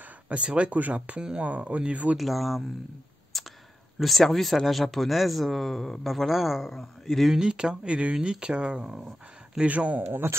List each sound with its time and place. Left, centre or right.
0.3 s speech: right
2.1 s a man's voice: centre
3.3 s a sound: centre
4.0 s a man's voice: centre
7.3 s speech: centre
9.7 s speech: right
10.0 s a man's voice: right